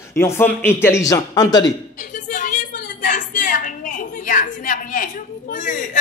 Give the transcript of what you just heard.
Yon fanm entèlijan. Ann tande. Je sais rien sur les Haïtiens. Tu n'es rien. Yeah, tu n'es rien. Oui.